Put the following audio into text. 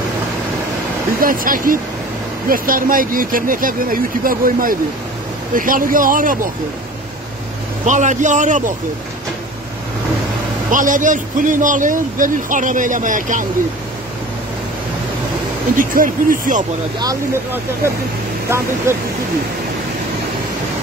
Birdən çəkib göstərməkdir, internetə qoymaq, YouTube'a qoymaqdır. Ekologiya hara baxır? Bələdiyyə hara baxır? Bələdiyyə öz pulunu alır, verir xarab eləməyə kəndi. İndi körpünü suya aparacaq. 50 metr aşağıda bizim kəndin körpüsüdür.